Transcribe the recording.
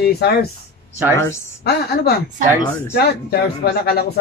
SARS. Charles? Ah, ano ba? Charles. Charles pala, kala ko.